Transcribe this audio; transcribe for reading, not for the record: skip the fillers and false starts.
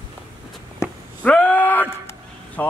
Parade!